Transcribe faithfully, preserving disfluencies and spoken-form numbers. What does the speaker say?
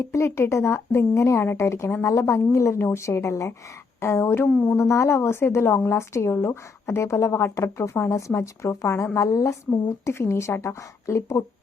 ലിപ്പിലിട്ടിട്ട് ഇതാ ഇതിങ്ങനെയാണ് കേട്ടോ ഇരിക്കണത്. നല്ല ഭംഗിയുള്ളൊരു ന്യൂഡ് ഷെയ്ഡല്ലേ. ഒരു മൂന്ന് നാല് അവേഴ്സ് ഇത് ലോങ് ലാസ്റ്റ് ചെയ്യുള്ളൂ. അതേപോലെ വാട്ടർ പ്രൂഫാണ്, സ്മജ് പ്രൂഫാണ്, നല്ല സ്മൂത്ത് ഫിനിഷ് ആട്ടോ. ലിപ്പ്.